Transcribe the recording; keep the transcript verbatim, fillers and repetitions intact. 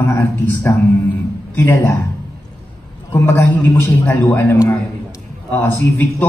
Mga artistang kilala. Kumbaga, hindi mo siya hinaluan ng mga... Oo, si Victor.